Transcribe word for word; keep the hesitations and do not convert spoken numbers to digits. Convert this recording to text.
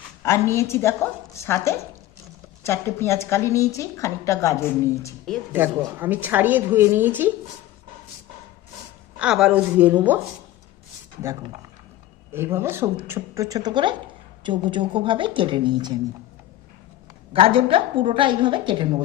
আর নিয়েছি দেখো সাথে চারটে পেঁয়াজ কালি নিয়েছি, খানিকটা গাজর নিয়েছি। দেখো আমি ছাড়িয়ে ধুয়ে নিয়েছি, আবারও ধুয়ে নেবো। দেখো এইভাবে সব ছোট্ট ছোট করে চৌকো চৌকোভাবে কেটে নিয়েছি আমি। গাজরটা পুরোটা এইভাবে কেটে নেবো।